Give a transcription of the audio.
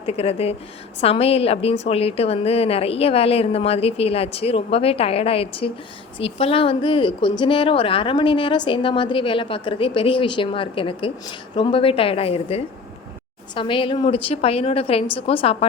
பார்த்துக்கிறது, சமையல் அப்படின்னு சொல்லிட்டு வந்து நிறைய வேலை இருந்த மாதிரி ஃபீல் ஆச்சு. ரொம்பவே டயர்டாயிடுச்சு. இப்போல்லாம் வந்து கொஞ்ச நேரம் ஒரு அரை மணி நேரம் சேர்ந்த மாதிரி வேலை பார்க்குறதே பெரிய விஷயமா இருக்குது எனக்கு. ரொம்பவே டயர்டாயிருது. சமையலும் முடித்து பையனோட ஃப்ரெண்ட்ஸுக்கும் சாப்பாடு.